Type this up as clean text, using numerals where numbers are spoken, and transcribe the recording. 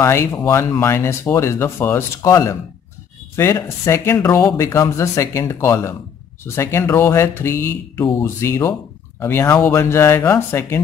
5 1 -4 is the first column. फिर second row becomes the second column. So second row है 3 2 0। अब यहाँ वो बन जाएगा सेकंड।